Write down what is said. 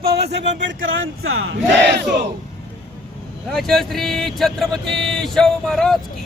बाबासाहेब आंबेडकरांचा. राजश्री छत्रपती शाहू महाराज की.